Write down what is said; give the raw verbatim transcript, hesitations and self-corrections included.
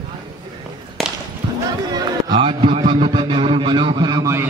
ആദ്യ പന്ത് തന്നെ ഒരു മനോഹരമായ.